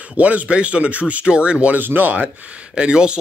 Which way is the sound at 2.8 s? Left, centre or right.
Right.